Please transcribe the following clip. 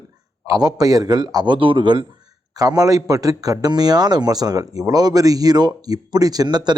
அவப்பெயர்கள், அவதூறுகள், கமலை பற்றி கடுமையான விமர்சனங்கள். இவ்வளோ பெரிய ஹீரோ இப்படி சின்னத்திரை.